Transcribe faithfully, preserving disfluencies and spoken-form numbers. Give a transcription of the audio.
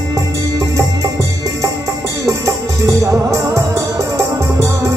Shri Ram.